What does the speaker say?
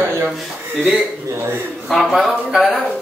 Jadi kalau kadang-kadang.